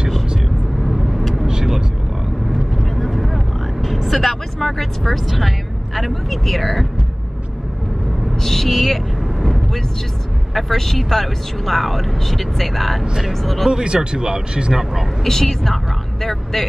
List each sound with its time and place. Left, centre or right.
0.8 s vehicle: centre
1.5 s vehicle: right
2.5 s vehicle: centre
8.4 s vehicle: centre
10.5 s speech: centre
13.7 s speech: right
15.2 s a woman's voice: centre